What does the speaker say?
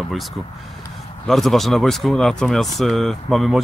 Na boisku. Bardzo ważne na boisku, natomiast mamy młodzież.